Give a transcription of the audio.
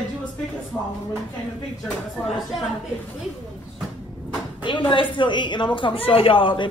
You was picking small ones when you came and picked yours. That's why I let you come and pick. Big ones. Even though they still eating, I'm gonna come show y'all. They.